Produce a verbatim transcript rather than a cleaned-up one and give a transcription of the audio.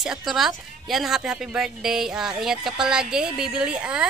Si Aturap. Yan, happy happy birthday. Ah, ingat ka palagi, Baby Lian.